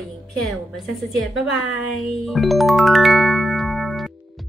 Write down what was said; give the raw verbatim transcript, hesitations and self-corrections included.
影片，我们下次见，拜拜。